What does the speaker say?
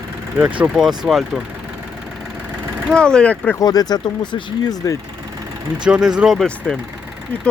Якщо по асфальту. Ну, але як приходиться, то мусиш їздити. Нічого не зробиш з тим. І то.